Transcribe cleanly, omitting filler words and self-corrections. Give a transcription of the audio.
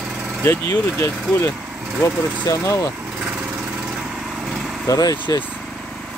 Дядя Юра, дядя Коля, два профессионала. Вторая часть.